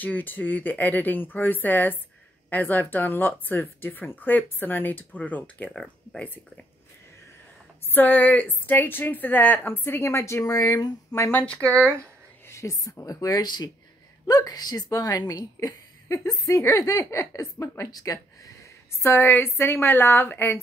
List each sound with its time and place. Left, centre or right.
0.0 s a woman's voice: left
5.7 s speech: centre
7.9 s a woman's voice: left
11.6 s speech: right
12.4 s a woman's voice: left
14.2 s a woman's voice: left
18.9 s a woman's voice: left